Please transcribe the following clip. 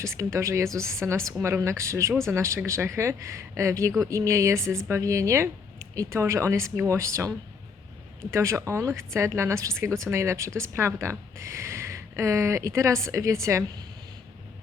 Wszystkim to, że Jezus za nas umarł na krzyżu, za nasze grzechy. W Jego imię jest zbawienie i to, że On jest miłością. I to, że On chce dla nas wszystkiego, co najlepsze. To jest prawda. I teraz wiecie,